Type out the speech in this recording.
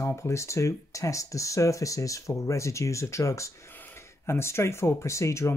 Example is to test the surfaces for residues of drugs. And the straightforward procedure on